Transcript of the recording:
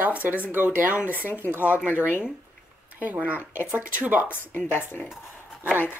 So it doesn't go down the sink and clog my drain. Hey, why not? It's like $2. Invest in it. And I